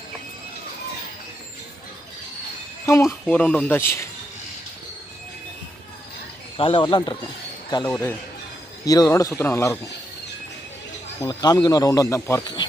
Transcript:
ஆமாம், ஒரு ரவுண்டு வந்தாச்சு. காலைல வரலான்ட்டு இருக்கேன். காலைல ஒரு 20 ரவுண்டு சுற்றினா நல்லாயிருக்கும். உங்களை காமிக்கணும். ரவுண்டு வந்தேன் பார்க்கு.